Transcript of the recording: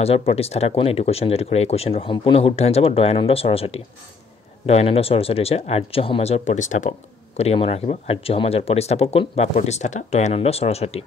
প্ৰতিষ্ঠাতা কোন? এইটো কুৱেশ্যন যদি কৰে, এই কুৱেশ্যনটোৰ সম্পূৰ্ণ শুদ্ধ এনচাৰ হ'ব দয়ানন্দ সৰস্বতী। দয়ানন্দ সৰস্বতী হৈছে আৰ্য সমাজৰ প্ৰতিষ্ঠাপক। গতিকে মনত ৰাখিব, আৰ্য সমাজৰ প্ৰতিষ্ঠাপক কোন বা প্ৰতিষ্ঠাতা দয়ানন্দ সৰস্বতী।